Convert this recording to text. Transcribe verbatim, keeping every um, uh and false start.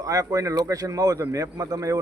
આ કોઈને લોકેશનમાં હોય તો મેપમાં તમે એવું.